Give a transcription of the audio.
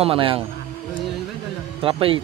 Manang. Terapi.